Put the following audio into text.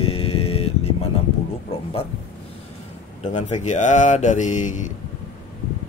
560 Pro 4 dengan VGA dari.